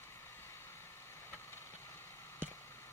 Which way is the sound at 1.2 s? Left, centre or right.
Left.